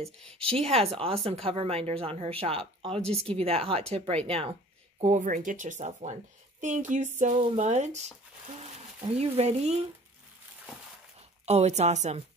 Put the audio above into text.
She has awesome Coverminders on her shop. I'll just give you that hot tip right now. Go over and get yourself one. Thank you so much. Are you ready? Oh, it's awesome.